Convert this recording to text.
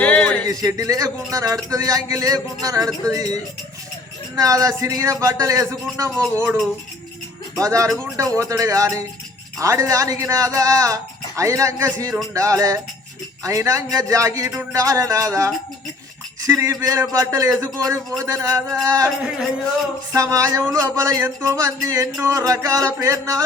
మొగోడికి షెడ్డి లేకుండా నడుతుంది, అంగి లేకుండా నడుతుంది. నాదా సినిగిన బట్టలు వేసుకున్న మొగోడు బజారుగుంట పోతాడు గాని ఆడిదానికి నాదా అయినంగా సీరుండాలే, అయినంగా జాకెట్ ఉండాలే నాదా. సిరిపోయిన బట్టలు వేసుకొని పోతే నాదా సమాజం లోపల ఎంతో మంది ఎన్నో రకాల పేర్నాలు.